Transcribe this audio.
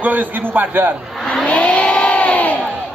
Rezekimu padang. Amin.